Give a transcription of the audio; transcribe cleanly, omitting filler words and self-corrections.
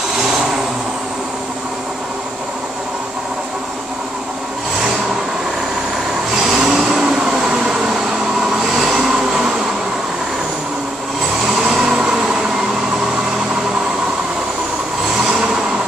(no speech)